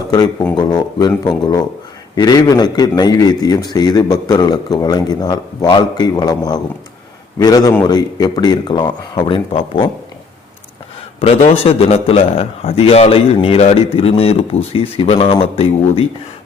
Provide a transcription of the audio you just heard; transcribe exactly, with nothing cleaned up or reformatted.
சர்க்கரை பொங்கலோ வெண்பொங்கலோ இறைவனுக்கு நைவேத்தியம் செய்து பக்தர்களுக்கு வழங்கினால் வாழ்க்கை வளமாகும். விரத முறை எப்படி இருக்கலாம் அப்படின்னு பார்ப்போம். பிரதோஷ தினத்தில் அதிகாலையில் நீராடி திருநீறு பூசி சிவநாமத்தை ஓதி.